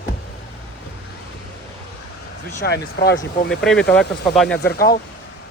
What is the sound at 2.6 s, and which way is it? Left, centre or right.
Speech, left.